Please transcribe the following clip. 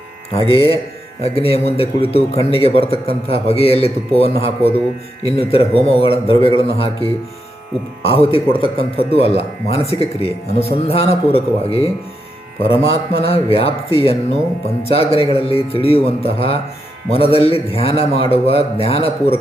ಹಾಗೆಯೇ ಅಗ್ನಿಯ ಮುಂದೆ ಕುಳಿತು ಕಣ್ಣಿಗೆ ಬರ್ತಕ್ಕಂಥ ಹೊಗೆಯಲ್ಲಿ ತುಪ್ಪವನ್ನು ಹಾಕೋದು, ಇನ್ನಿತರ ಹೋಮಗಳ ದ್ರವ್ಯಗಳನ್ನು ಹಾಕಿ ಆಹುತಿ ಕೊಡ್ತಕ್ಕಂಥದ್ದು ಅಲ್ಲ. ಮಾನಸಿಕ ಕ್ರಿಯೆ ಅನುಸಂಧಾನಪೂರ್ವಕವಾಗಿ ಪರಮಾತ್ಮನ ವ್ಯಾಪ್ತಿಯನ್ನು ಪಂಚಾಗ್ನಿಗಳಲ್ಲಿ ತಿಳಿಯುವಂತಹ ಮನದಲ್ಲಿ ಧ್ಯಾನ ಮಾಡುವ ಜ್ಞಾನಪೂರ್ವಕ.